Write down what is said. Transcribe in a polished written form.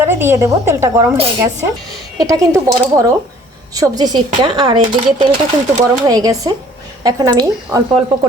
দিয়ে দেবো। তেলটা গরম হয়ে গেছে। এটা কিন্তু বড় বড় সবজি চিপটা, আর এদিকে তেলটা কিন্তু গরম হয়ে গেছে। এখন আমি অল্প অল্প করে।